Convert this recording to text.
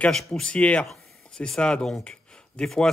Cache-poussière, c'est ça donc. Des fois,